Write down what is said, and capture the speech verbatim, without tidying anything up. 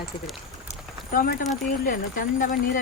ಹಾಕಿದರೆ. ಟೊಮೆಟೊ ಮತ್ತು ಈರುಳ್ಳಿಯನ್ನು ಚಂದ ನೀರಲ್ಲಿ.